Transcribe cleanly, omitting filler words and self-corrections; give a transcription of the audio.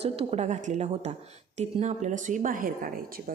जो तुकडा घातलेला होता तिथनं आपल्याला सुई बाहेर काढायची.